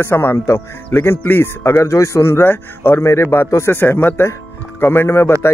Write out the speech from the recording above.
ऐसा मानता हूँ। लेकिन प्लीज़ अगर जो सुन रहा है और मेरे बातों से सहमत है, कमेंट में बताइए।